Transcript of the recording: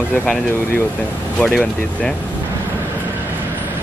समोसे खाने ज़रूरी होते हैं, बॉडी बनती है इससे।